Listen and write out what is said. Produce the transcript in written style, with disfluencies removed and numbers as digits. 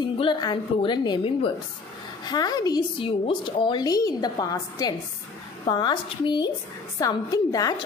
Singular and plural naming words. Had is used only in the past tense. Past means something that